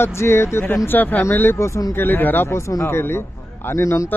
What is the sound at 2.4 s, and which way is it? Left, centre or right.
Speech, left.